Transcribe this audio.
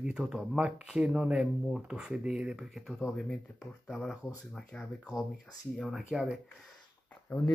Totò, ma che non è molto fedele, perché Totò ovviamente portava la cosa in una chiave comica, sì, è una chiave, è un